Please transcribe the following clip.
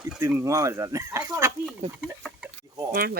อีตึงหัวว่าซั่น ไอ้ก็ละพี่ นะ